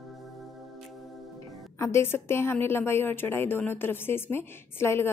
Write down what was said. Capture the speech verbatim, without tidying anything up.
आप देख सकते हैं हमने लंबाई और चौड़ाई दोनों तरफ से इसमें सिलाई लगा।